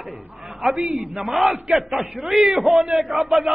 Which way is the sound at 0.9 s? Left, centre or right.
Right.